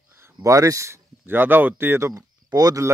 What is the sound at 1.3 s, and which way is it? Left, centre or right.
Speech, right.